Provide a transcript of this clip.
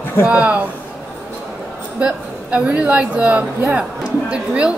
Wow. But I really like the grill.